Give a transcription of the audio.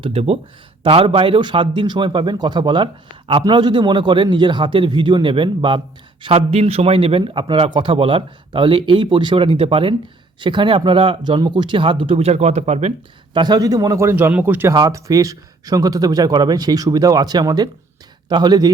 দেবো। তার বাইরেও 7 দিন সময় পাবেন কথা বলার। আপনারাও যদি মনে করেন নিজের হাতের ভিডিও নেবেন বা 7 দিন সময় নেবেন আপনারা কথা বলার, তাহলে এই পরিষেবাটা নিতে পারেন। সেখানে আপনারা জন্মকুষ্ঠী হাত দুটো বিচার করাতে পারবেন। তাছাড়াও যদি মনে করেন জন্মকুষ্ঠী হাত, ফেস, সংখ্যাতত্ত্ব বিচার করাবেন, সেই সুবিধাও আছে আমাদের। তাহলে দেরি।